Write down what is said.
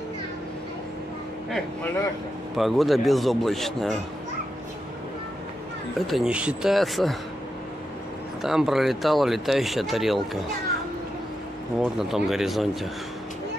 Погода безоблачная. Это не считается. Там пролетала летающая тарелка. Вот на том горизонте.